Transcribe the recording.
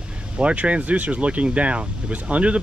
Well, our transducer's looking down. It was under the